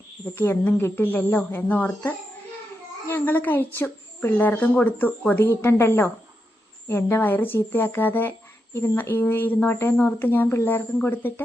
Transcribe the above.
ഇതൊക്കെ എന്നും കിട്ടില്ലല്ലോ എന്നോർത്ത് ഞങ്ങൾ കഴിച്ചു. പിള്ളേർക്കും കൊടുത്തു. കൊതി കിട്ടണ്ടല്ലോ, എന്റെ വയറ് ചീത്തയാക്കാതെ ഇരുന്നോട്ടെ എന്നോർത്ത് ഞാൻ പിള്ളേർക്കും കൊടുത്തിട്ട്.